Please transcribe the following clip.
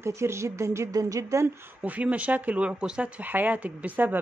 كتير جدا جدا جدا، وفي مشاكل وعكوسات في حياتك بسبب.